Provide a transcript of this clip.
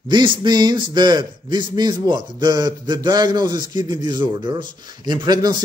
This means what? The diagnosis kidney disorders in pregnancy.